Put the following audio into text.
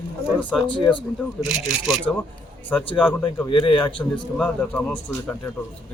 So search చేసుకుంటే ఒక విధంగా చేసుకోవచ్చేమో. సెర్చ్ కాకుండా ఇంకా వేరే యాక్షన్ తీసుకున్నా that amounts to the contempt.